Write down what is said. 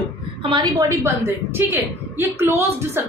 हमारी बॉडी बंद है, ठीक है, ये क्लोज्ड।